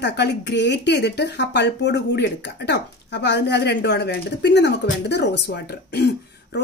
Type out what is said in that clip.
തക്കാളി ഗ്രേറ്റ് ചെയ്തിട്ട് ആ പൾപ്പോട് കൂടി എടുക്കുക കേട്ടോ. അപ്പോൾ അത് രണ്ടുമാണ് വേണ്ടത്. പിന്നെ നമുക്ക് വേണ്ടത് റോസ് വാട്ടർ.